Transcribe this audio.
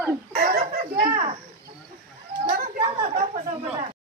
जरा द्या. जरा द्या दादा पटापटा.